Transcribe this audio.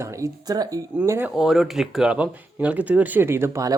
ഇങ്ങനെ ഓരോ ട്രിക്കുകൾ. അപ്പം നിങ്ങൾക്ക് തീർച്ചയായിട്ടും ഇത് പല